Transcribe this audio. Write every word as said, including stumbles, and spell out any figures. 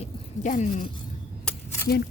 ยัน ยัน.